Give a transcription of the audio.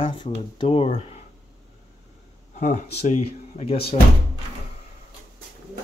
Path of the door. Huh, see, I guess.